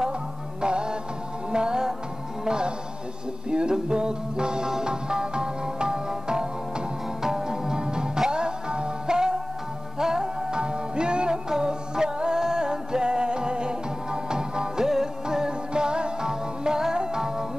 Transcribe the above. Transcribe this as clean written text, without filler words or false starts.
My, my, my, it's a beautiful day. Ha, ha, ha, beautiful Sunday. This is my, my,